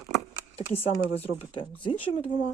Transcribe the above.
Такий самий ви зробите з іншими двома.